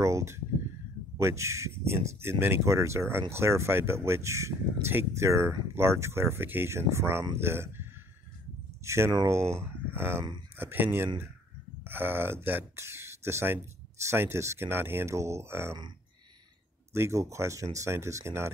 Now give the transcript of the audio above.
Which in many quarters are unclarified, but which take their large clarification from the general opinion that the scientists cannot handle legal questions, scientists cannot